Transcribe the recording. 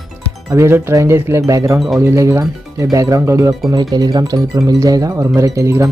अब ये जो ट्रेंड है इसके लिए बैकग्राउंड ऑडियो लगेगा, तो ये बैकग्राउंड ऑडियो आपको मेरे टेलीग्राम चैनल पर मिल जाएगा और मेरे टेलीग्राम।